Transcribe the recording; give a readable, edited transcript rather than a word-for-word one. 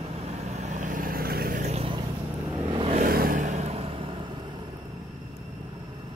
(no speech)